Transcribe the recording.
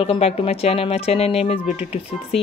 Welcome back to my channel. My channel name is Beauty Tips with C.